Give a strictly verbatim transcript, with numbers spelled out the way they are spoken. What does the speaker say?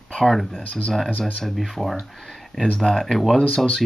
Part of this, as I, as I said before, is that it was associated.